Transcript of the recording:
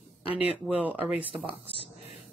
and it will erase the box.